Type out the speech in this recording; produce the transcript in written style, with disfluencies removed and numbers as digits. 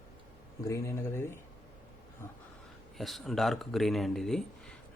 Green అయినా కదా ఇది? ఎస్, డార్క్ గ్రీనే అండి ఇది.